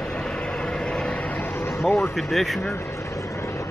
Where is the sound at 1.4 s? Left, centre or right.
Left.